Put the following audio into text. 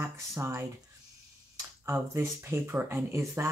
Side of this paper, and is that